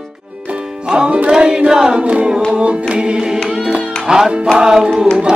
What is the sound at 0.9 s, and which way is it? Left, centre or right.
Music, right.